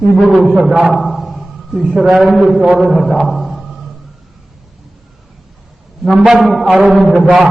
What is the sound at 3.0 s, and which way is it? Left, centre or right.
Music, centre.